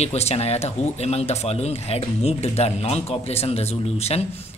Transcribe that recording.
ये क्वेश्चन आया था, who among the following had moved the non cooperation resolution।